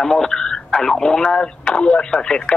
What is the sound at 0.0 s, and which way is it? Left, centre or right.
Speech, centre.